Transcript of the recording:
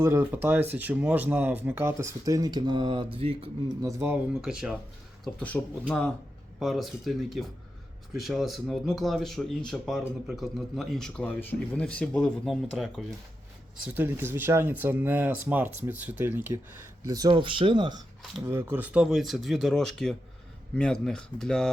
Питається, чи можна вмикати світильники на два вимикача. Тобто, щоб одна пара світильників включалася на одну клавішу, інша пара, наприклад, на іншу клавішу. І вони всі були в одному трекові. Світильники звичайні, це не смарт-світильники. Для цього в шинах використовуються дві дорожки медних для.